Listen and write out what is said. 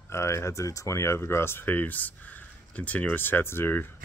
I had to do 20 overgrasp heaves continuous. Had to do